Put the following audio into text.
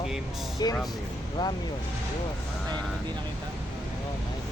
Kim's Kim's Ramyun. Ramyun. Yun. Tayo naman di nakita. Yun.